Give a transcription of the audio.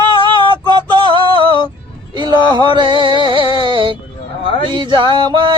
কত ইলহরে ই জামাই।